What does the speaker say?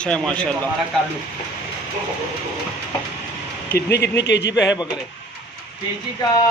अच्छा है माशाल्लाह। हमारा कालू। कितनी कितनी केजी पे है बकरे? केजी का।